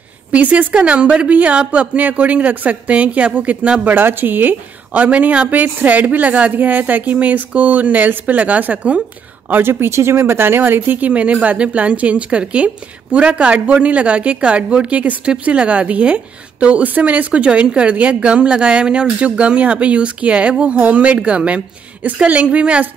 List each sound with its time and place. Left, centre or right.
0.3 s a woman's voice: right
3.8 s a woman's voice: right
9.5 s speech: right